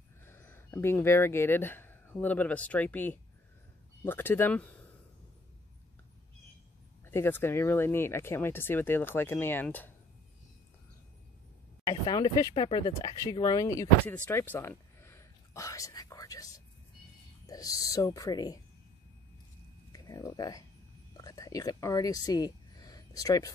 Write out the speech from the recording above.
Being variegated, a little bit of a stripy look to them. I think that's going to be really neat. I can't wait to see what they look like in the end. I found a fish pepper that's actually growing that you can see the stripes on. Oh, isn't that gorgeous? That is so pretty. Come here, little guy. Look at that. You can already see the stripes.